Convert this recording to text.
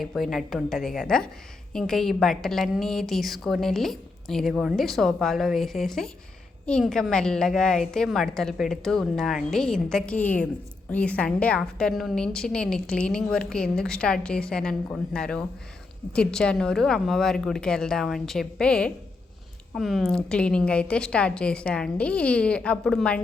అయిపోయినట్టు ఉంటుంది కదా. ఇంకా ఈ బట్టలన్నీ తీసుకొని వెళ్ళి ఇదిగోండి సోఫాలో వేసేసి ఇంకా మెల్లగా అయితే మడతలు పెడుతూ ఉన్నా అండి. ఇంతకీ ఈ సండే ఆఫ్టర్నూన్ నుంచి నేను ఈ క్లీనింగ్ వర్క్ ఎందుకు స్టార్ట్ చేశాను అనుకుంటున్నారు? తిరుచానూరు అమ్మవారి గుడికి వెళ్దామని చెప్పి క్లీనింగ్ అయితే స్టార్ట్ చేశా అండి. అప్పుడు.